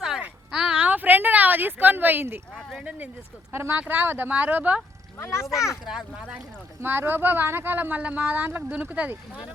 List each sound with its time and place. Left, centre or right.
0.5 s a sound: centre; by 2.4 s right
2.6 s speech: centre
3.5 s speech: right
5.2 s speech: left
5.8 s speech: centre
6.8 s speech: right